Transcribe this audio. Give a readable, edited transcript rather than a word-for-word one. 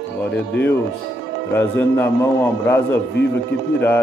Glória a Deus. Trazendo na mão uma brasa viva que tirara.